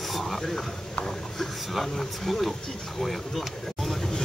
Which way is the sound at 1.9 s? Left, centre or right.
Centre.